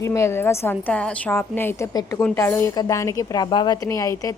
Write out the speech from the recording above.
మీదుగా సొంత షాప్ని అయితే పెట్టుకుంటాడు. ఇక దానికి ప్రభావతిని అయితే.